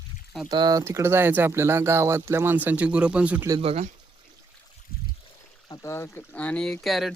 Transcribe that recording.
आता तिकडं जायचं आहे आपल्याला. गावातल्या माणसांची गुरं पण सुटलेत बघा आता. आणि कॅरेट.